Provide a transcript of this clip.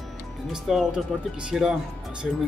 En esta otra parte quisiera hacer